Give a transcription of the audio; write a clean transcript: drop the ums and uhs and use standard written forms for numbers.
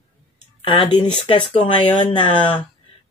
Diniscuss ko ngayon na.